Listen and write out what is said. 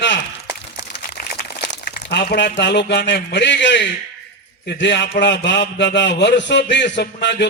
આપણા તાલુકાને મળી ગઈ કે જે આપણા બાપ દાદા વર્ષોથી સપના જો.